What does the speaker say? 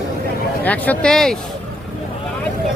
123।